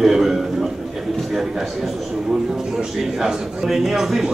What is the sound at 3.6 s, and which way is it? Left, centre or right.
Speech, centre.